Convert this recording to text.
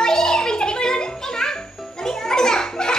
Mình chẳng đi bơi luôn đấy. Em à? Làm đi.